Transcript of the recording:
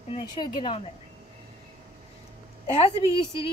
And they should get on there. It has to be ECD.